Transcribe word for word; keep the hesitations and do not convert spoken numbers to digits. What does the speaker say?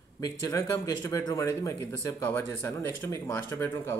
మీకు children come guest bedroom అనేది మీకు ఇంతసేపు కవర్ చేశాను. నెక్స్ట్ మీకు master bedroom cover.